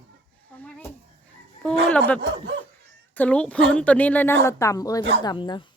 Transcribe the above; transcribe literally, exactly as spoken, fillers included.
โอ้เราแบบ ทะลุพื้นตัวนี้เลยนะเราต่ำเอ้ยเพิ่นต่ำนะ